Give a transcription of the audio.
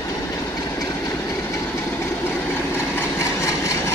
(no speech)